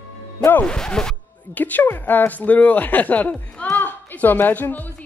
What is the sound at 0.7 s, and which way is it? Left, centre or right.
Speech, centre.